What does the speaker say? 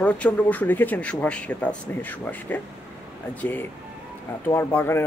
শরৎচন্দ্র বসু লিখেছেন সুভাষকে, তার স্নেহের সুভাষকে, যে তোমার বাগানের